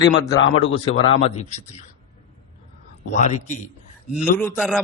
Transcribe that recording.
శ్రీమద్ రామడుగు శివరామ దీక్షితులు. వారికి నురుతర.